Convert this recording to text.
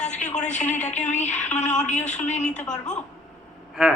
আজকে করেছেন, এটাকে আমি মানে অডিও শুনে নিতে পারবো? হ্যাঁ।